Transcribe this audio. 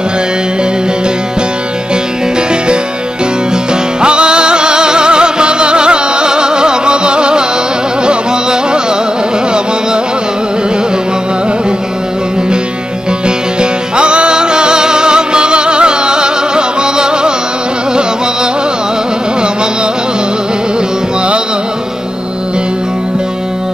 Ağam, ağam, ağam, ağam, ağam, ağam. Ağam, ağam, ağam, ağam, ağam, ağam.